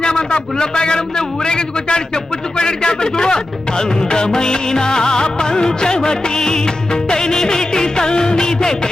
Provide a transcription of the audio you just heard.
అంతా బుల్లబ్బాయి గారి ముందే ఊరేగించుకొచ్చాడు, చెప్పుచ్చుకోయాడు చేస్తాను చూడు. అందమైన పంచవటి పెనిమిటి సన్నిధి.